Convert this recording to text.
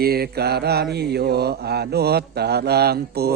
karaṇīyo anuttaraṃ